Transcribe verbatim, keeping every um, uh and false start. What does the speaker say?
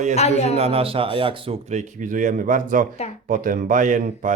Jest Ajax. Drużyna nasza Ajaxu, której kibicujemy bardzo. Tak. Potem Bayern,